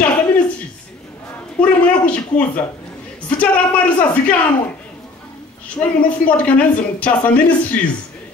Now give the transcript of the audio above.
Mutasa Ministries uri mweya kuzvikudza, zita raMwari risazikanwa. Shuwa munofunga kuti kana yanzi Mutasa Ministries.